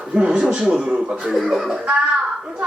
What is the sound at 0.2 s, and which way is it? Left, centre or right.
A man's voice, centre.